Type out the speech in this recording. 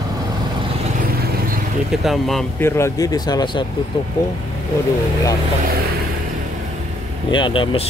Ini kita mampir lagi di salah satu toko. Waduh, lapang. Ini ada mesin.